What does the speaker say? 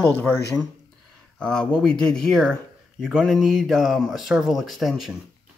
Version. What we did here, you're going to need a servo extension.